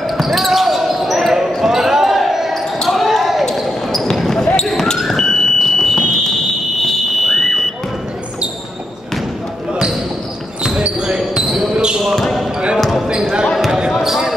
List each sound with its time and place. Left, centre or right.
0.0 s basketball bounce: centre
4.9 s fire alarm: centre
10.8 s basketball bounce: centre
12.2 s basketball bounce: centre
12.9 s basketball bounce: centre